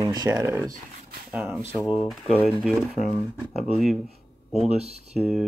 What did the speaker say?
Shadows. So we'll go ahead and do it from, I believe, oldest to